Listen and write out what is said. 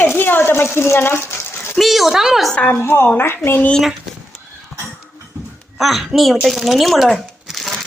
ที่เราจะมากินกันนะ มีอยู่ทั้งหมด3ห่อนะ ในนี้นะ อ่ะ นี่มันจะอยู่ในนี้หมดเลย